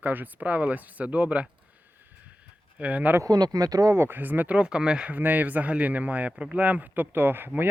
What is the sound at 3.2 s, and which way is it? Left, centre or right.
Speech, right.